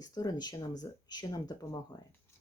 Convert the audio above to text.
Сторони, що нам допомагає.